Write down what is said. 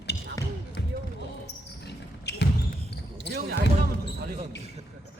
까부는 게 귀여운 것 같아. 재영이 알까면 너무 잘해.